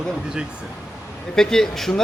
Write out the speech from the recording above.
Gideceksin. Peki şunlar.